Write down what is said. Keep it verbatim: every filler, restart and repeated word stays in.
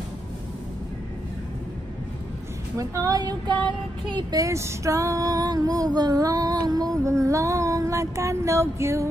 When all you gotta keep is strong, move along, move along like I know you.